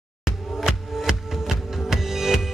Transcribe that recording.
(no speech)